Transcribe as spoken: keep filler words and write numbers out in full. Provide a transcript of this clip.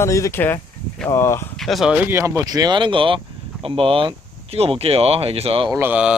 이렇게 어, 해서 여기 한번 주행하는 거 한번 찍어 볼게요. 여기서 올라가.